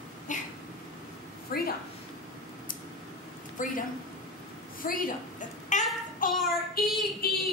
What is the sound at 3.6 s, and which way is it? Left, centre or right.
Speech, left.